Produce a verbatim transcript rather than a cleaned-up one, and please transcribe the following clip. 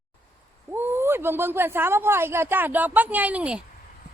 อุ้ยเบิ่งเบิ่งเพื่อนสาวมาพออีกแล้วจ้าดอกบักไงหนึงนี่